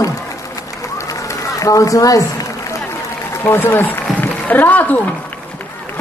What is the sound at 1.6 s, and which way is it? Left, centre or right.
Speech, left.